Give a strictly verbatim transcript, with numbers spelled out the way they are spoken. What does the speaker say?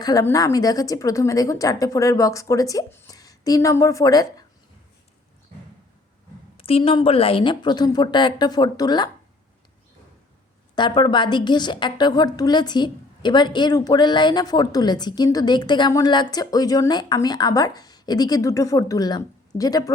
দেখালাম না, আমি দেখাচ্ছি। প্রথমে দেখুন চারটে ফোরের বক্স করেছি। তিন নম্বর ফোরের তিন নম্বর লাইনে প্রথম ফোরটা একটা ফোর তুললাম, তারপর বাদিক ঘেঁষে একটা ঘর তুলেছি। এবার এর উপরের লাইনে ফোর তুলেছি, কিন্তু দেখতে কেমন লাগছে ওই জন্যে আমি আবার এদিকে দুটো ফোর তুললাম, যেটা।